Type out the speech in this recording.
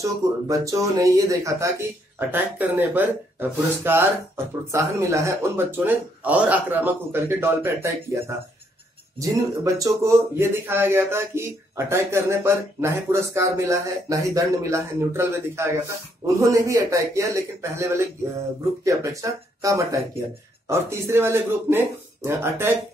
बच्चों ने ये देखा था कि अटैक करने पर पुरस्कार और प्रोत्साहन मिला है, उन बच्चों ने और आक्रामक होकर के डॉल पे अटैक किया था। जिन बच्चों को ये दिखाया गया था कि अटैक करने पर ना ही पुरस्कार मिला है ना ही दंड मिला है, न्यूट्रल में दिखाया गया था, उन्होंने भी अटैक किया, लेकिन पहले वाले ग्रुप की अपेक्षा कम अटैक किया। और तीसरे वाले ग्रुप ने अटैक।